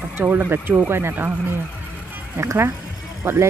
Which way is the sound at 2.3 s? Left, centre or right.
Right.